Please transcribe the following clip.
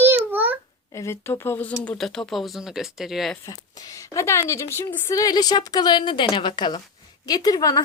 Bu. Evet, top havuzun burada. Top havuzunu gösteriyor Efe. Hadi anneciğim, şimdi sırayla şapkalarını dene bakalım. Getir bana.